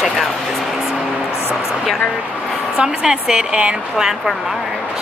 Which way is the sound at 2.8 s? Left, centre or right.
Right.